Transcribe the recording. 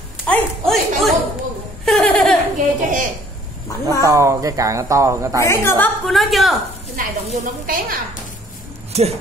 Ê, ôi, ôi. Ghê chứ. Nó Mạnh mà. to, cái càng nó to hơn cái tay mình. Thấy cơ bắp của nó chưa? Cái này đụng vô nó cũng kén à.